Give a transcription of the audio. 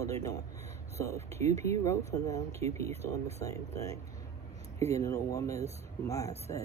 They're doing. So if QP wrote for them, QP's doing the same thing. He's getting a woman's mindset.